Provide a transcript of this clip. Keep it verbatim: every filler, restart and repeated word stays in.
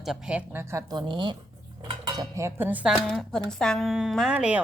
จะแพ็คนะคะ ตัวนี้ จะแพ็คเพิ่นสั่งเพิ่นสั่งมาแล้ว